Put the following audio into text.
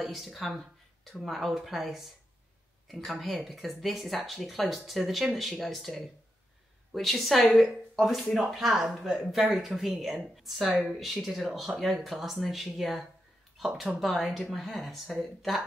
That used to come to my old place can come here, because this is actually close to the gym that she goes to, which is so obviously not planned, but very convenient. So she did a little hot yoga class and then she hopped on by and did my hair. So that